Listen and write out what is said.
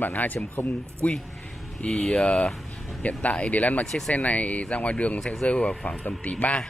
Bản 2.0 Q thì hiện tại để lăn mặt chiếc xe này ra ngoài đường sẽ rơi vào khoảng tầm tỷ 3.